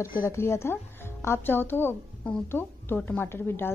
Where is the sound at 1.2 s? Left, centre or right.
Left.